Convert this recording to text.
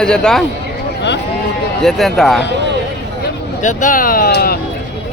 జత జత ఎంత? జత.